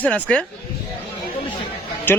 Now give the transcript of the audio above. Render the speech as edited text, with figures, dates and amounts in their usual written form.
আজকে?